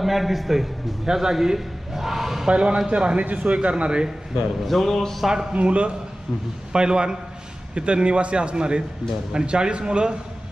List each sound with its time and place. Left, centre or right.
0.0 s a man's voice: centre
2.4 s a man's voice: right
4.6 s a man's voice: centre
5.5 s a man's voice: right
6.7 s a man's voice: right